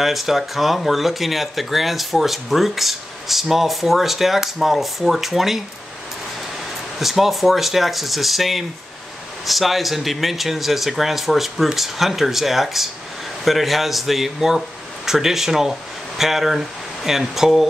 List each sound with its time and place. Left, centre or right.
0.0 s speech: centre
7.0 s speech: centre